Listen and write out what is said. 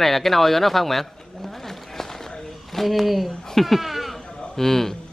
Này là cái nôi của nó phải không mẹ? Ừ.